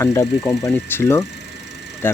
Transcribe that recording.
ডাবরি কোম্পানির ছিল।